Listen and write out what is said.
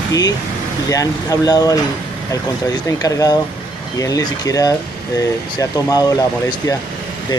Y le han hablado al contratista encargado y él ni siquiera se ha tomado la molestia de